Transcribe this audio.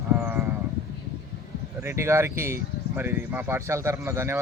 రెడ్డి గారికి మరి మా పాఠశాల తరఫున ధన్యవాదాలు.